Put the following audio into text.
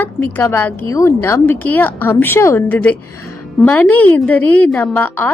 ಆಧ್ಯಾತ್ಮಿಕವಾಗಿಯೂ ನಂಬಿಕೆಯ ಅಂಶ ಹೊಂದಿದೆ. ಮನೆ ಎಂದರೆ ನಮ್ಮ.